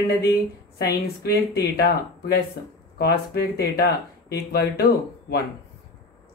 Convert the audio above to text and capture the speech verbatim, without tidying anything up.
అది sine square theta plus cos square theta equal to one.